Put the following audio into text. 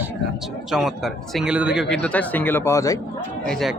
আচ্ছা, চমৎকার। সিঙ্গেলে যদি কেউ কিনতে চায় সিঙ্গেলও পাওয়া যায়। এই যে।